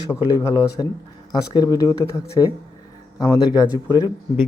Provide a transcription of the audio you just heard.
সকলেই ভালো আছেন। আজকের ভিডিওতে থাকছে আমাদের গাজীপুরের।